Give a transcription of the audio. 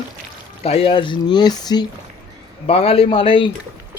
তাই আজ নিয়ে এসেছি। বাঙালি মানেই।